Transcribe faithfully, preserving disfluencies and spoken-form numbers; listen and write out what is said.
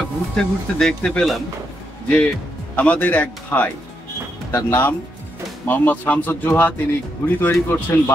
ঘুরতে ঘুরতে দেখতে পেলাম যে আমাদের এক ভাই, তার নাম মোহাম্মদ শামসুজ্জোহা, তিনি ঘুড়ি তৈরি করছেন।